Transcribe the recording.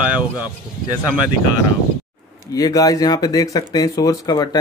आया होगा आपको, जैसा मैं दिखा रहा हूँ। ये गाइस यहाँ पे देख सकते हैं सोर्स का बटन।